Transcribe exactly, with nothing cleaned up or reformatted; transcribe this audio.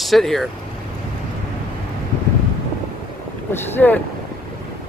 Sit here. This is it.